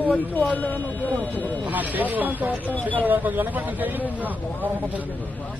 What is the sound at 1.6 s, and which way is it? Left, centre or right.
Speech, right.